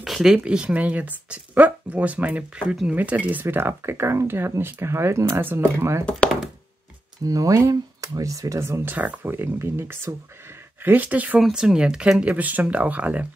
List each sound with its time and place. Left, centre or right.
0.0 s a sound: centre
0.4 s speech: centre
3.4 s speech: right
6.0 s speech: centre
7.2 s speech: right
8.5 s speech: right
8.9 s speech: right
10.8 s speech: right
11.5 s speech: centre